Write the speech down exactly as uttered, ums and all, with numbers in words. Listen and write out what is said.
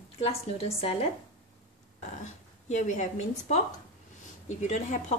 Glass noodle salad. Uh, here we have minced pork. If you don't have pork